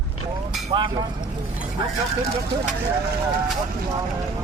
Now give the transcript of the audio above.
วาง ยกขึ้นยกขึ้น